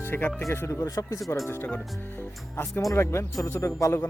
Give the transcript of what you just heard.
শেখার থেকে শুরু করে সব কিছু করার চেষ্টা করেন। আজকে মনে রাখবেন, ছোটো ছোটো বালক।